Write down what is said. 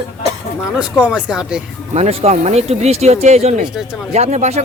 মানুষ কম আজকে হাটে। মানুষ কম, মানে একটু বৃষ্টি হচ্ছে এই জন্য। যে আপনার বাসা।